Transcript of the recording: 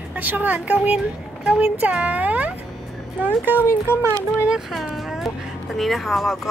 ช่องหลานกวินกวินจ๋า น้องกวินก็มาด้วยนะคะ ตอนนี้นะคะเราก็